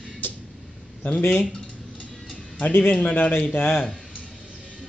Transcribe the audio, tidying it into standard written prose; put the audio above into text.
தம்பி, அடி வேணுமா டாடா கிட்ட?